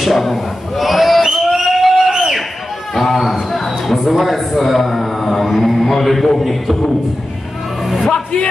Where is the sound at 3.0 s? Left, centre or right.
Centre.